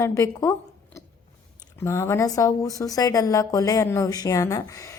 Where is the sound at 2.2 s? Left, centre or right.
Left.